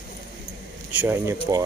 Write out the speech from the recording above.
Чайні пари.